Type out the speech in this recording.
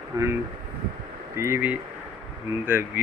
And TV இந்த.